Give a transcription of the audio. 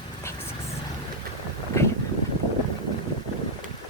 Take 6.